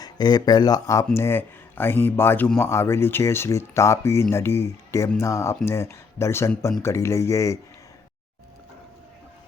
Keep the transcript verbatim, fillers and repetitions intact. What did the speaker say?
એ પહેલાં આપને અહીં બાજુમાં આવેલી છે શ્રી તાપી નદી, તેમના આપને દર્શન પણ કરી લઈએ.